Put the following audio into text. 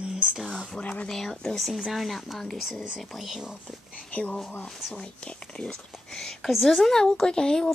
stuff, whatever those things are, not mongooses. I play Halo a lot, so I get confused with that. Because doesn't that look like a Halo